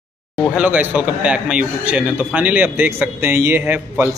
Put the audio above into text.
तो hello guys, welcome back my YouTube channel. तो finally आप देख सकते हैं ये है फल।